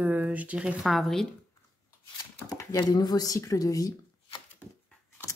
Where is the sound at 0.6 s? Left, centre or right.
Centre.